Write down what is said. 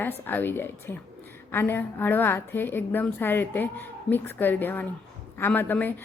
આવી જાય છે. આને હળવા હાથે એકદમ સારી રીતે મિક્સ કરી દેવાની. આમાં તમે.